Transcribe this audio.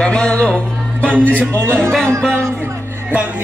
Pan y chocolate, pan, pan, pan.